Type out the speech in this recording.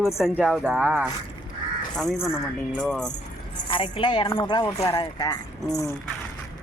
25ஆவதா? கம்மி பண்ண மாட்டீங்களோ? அரை கிலோ 200 ரூவா ஓட்டு வராதுக்கா. ம்.